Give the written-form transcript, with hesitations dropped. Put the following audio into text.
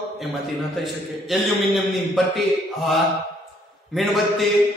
એમાંથી ન થઈ શકે. એલ્યુમિનિયમની પટ્ટી, હા. મીણબત્તી.